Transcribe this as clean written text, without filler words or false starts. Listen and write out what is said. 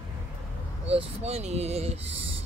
What's funny is